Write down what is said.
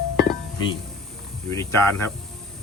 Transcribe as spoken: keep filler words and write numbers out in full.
นี่ อยู่ในจานครับ